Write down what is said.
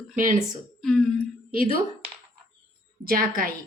ಮೆಣಸು. ಇದು ಜಾಕಾಯಿ.